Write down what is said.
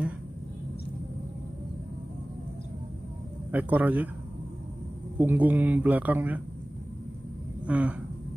Ekor aja, punggung belakang ya. Nah.